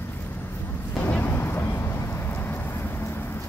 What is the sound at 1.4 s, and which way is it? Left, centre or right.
Vehicle, left.